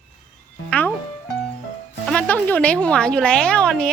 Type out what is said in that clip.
เอ้า มันต้องอยู่ในหัวอยู่แล้วอันนี้